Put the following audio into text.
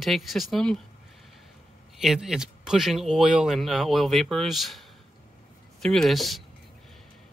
Intake system. It's pushing oil and oil vapors through this.